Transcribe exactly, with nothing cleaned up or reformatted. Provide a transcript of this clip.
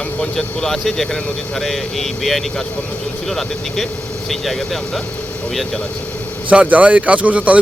গ্রাম পঞ্চায়েতগুলো আছে যেখানে নদীর ধারে এই বেআইনি কাজকর্ম চলছিল রাতের দিকে, সেই জায়গাতে আমরা অভিযান চালাচ্ছি। স্যার, যারা এই কাজ করছে তাদের।